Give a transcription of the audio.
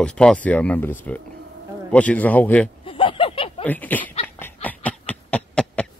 Oh, it's past here, I remember this bit. Right. Watch it, there's a hole here.